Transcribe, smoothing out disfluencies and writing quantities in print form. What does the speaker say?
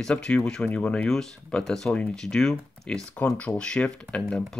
It's up to you which one you want to use, but that's all you need to do is Control Shift and then